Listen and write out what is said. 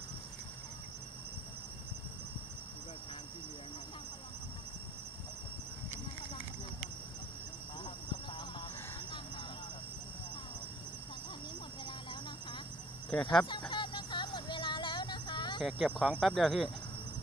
แต่ตอนนี้หมดเวลาแล้วนะคะ โอเคครับ ช่างภาพนะคะ หมดเวลาแล้วนะคะ โอเคเก็บของแป๊บเดียวพี่